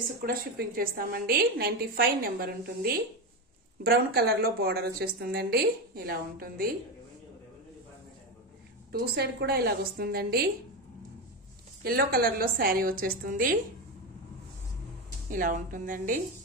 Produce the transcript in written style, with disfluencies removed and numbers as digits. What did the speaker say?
కూడా షిప్పింగ్ చేస్తామండి. 95 నెంబర్ ఉంటుంది. బ్రౌన్ కలర్లో బార్డర్ వచ్చేస్తుందండి. ఇలా ఉంటుంది. టూ సైడ్ కూడా ఇలాగ వస్తుందండి. ఎల్లో కలర్లో శారీ వచ్చేస్తుంది. ఇలా ఉంటుందండి.